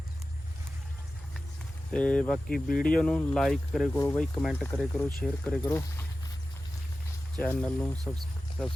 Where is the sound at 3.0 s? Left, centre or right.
Centre.